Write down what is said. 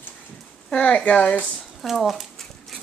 Alright guys, I'll